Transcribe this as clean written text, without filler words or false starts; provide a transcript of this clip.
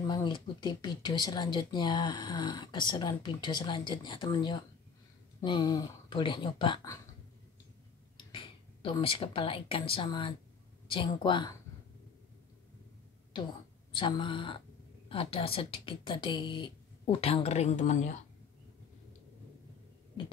Mengikuti video selanjutnya, keseruan video selanjutnya temen yo. Nih boleh nyoba tumis kepala ikan sama jengkol tuh, sama ada sedikit tadi udang kering temen yo.